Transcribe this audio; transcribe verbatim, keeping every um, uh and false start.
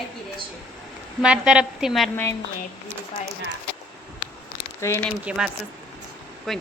બાકી રહેશે. મારા તરફથી મારા મામી આપી દીધી પાર્ટી. તો એને એમ કે મારે કોઈ.